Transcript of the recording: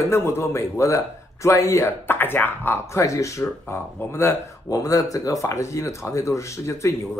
那么多美国的专业大家啊，会计师啊，我们的整个法治基金的团队都是世界最牛的。